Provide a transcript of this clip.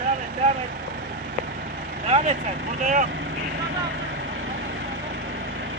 Devam et, devam et. Devam et sen. Burada yok.